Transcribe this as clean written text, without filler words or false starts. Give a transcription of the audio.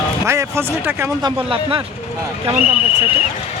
ভাই, এই ফজলিটা কেমন দাম বললো আপনার? কেমন দাম বলছে এটা?